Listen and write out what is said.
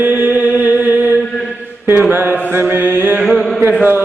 그 말씀 위에 굳게.